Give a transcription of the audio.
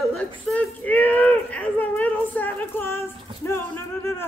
It looks so cute as a little Santa Claus. No, no, no, no, no.